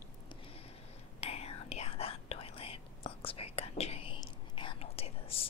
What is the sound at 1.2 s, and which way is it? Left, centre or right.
Whispering, left.